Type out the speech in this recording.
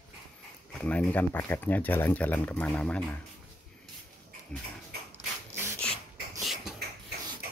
Karena ini kan paketnya jalan-jalan kemana-mana. Nah.